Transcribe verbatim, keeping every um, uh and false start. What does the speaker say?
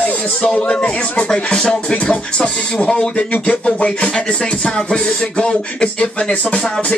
And soul and the inspiration become something you hold and you give away. At the same time, greater than gold, it's infinite. Sometimes it